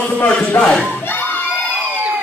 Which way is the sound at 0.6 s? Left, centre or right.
Centre.